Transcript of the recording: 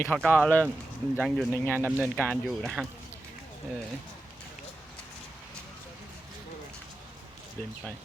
เขาก็เริ่มยังอยู่ในงานดำเนินการอยู่นะฮะ เออ ลืมไป